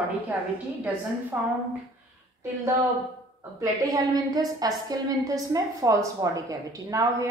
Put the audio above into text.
Body cavity doesn't found till the Platyhelminthes, Aschelminthes में false body cavity. Now here.